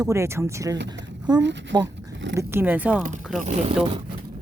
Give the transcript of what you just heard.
시골의 정취를 흠뻑 느끼면서 그렇게 또.